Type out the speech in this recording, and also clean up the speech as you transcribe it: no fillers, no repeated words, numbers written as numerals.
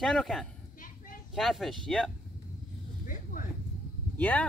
Channel cat. Catfish? Catfish, yep. Big one. Yeah.